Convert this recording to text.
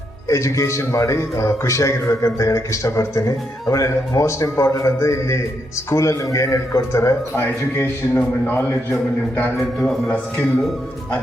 Education ಮಾಡಿ ಖುಷಿಯಾಗಿರ್ಬೇಕಂತ ಹೇಳಕ್ ಇಷ್ಟಪಡ್ತೀನಿ. ಆಮೇಲೆ ಮೋಸ್ಟ್ ಇಂಪಾರ್ಟೆಂಟ್ ಅಂದ್ರೆ, ಇಲ್ಲಿ ಸ್ಕೂಲಲ್ಲಿ ನಿಮ್ಗೆ ಏನು ಹೇಳ್ಕೊಡ್ತಾರೆ, ಆ ಎಜುಕೇಶನ್, ಆಮೇಲೆ ನಾಲೆಡ್ಜ್, ಆಮೇಲೆ ನಿಮ್ಮ ಟ್ಯಾಲೆಂಟು, ಆಮೇಲೆ ಆ ಸ್ಕಿಲ್ಲು.